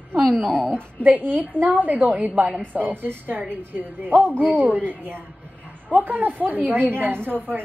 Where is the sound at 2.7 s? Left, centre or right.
Right.